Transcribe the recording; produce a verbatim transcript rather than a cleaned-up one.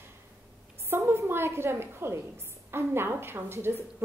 Some of my academic colleagues are now counted as